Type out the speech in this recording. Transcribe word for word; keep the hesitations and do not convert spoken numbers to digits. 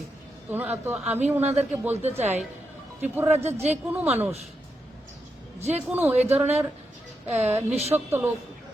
তো তো আমি ওনাদেরকে বলতে চাই, ত্রিপুরা রাজ্যের যে কোনো মানুষ, যে কোনো এই ধরনের আহ, নিঃশক্ত লোক।